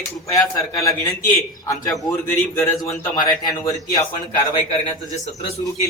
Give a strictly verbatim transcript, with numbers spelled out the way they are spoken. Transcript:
कृपया सरकारला विनंती आहे, आमच्या गोरगरीब गरजवंत मराठ्यांवरती आपण कारवाई करण्याचं जे सत्र सुरू केलं.